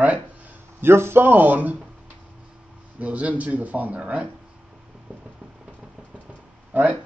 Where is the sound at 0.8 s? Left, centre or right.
Right.